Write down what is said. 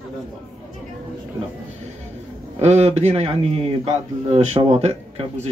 لا. بدينا يعني بعض الشواطئ. كبوز.